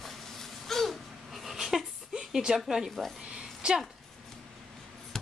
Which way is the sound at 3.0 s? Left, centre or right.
Centre.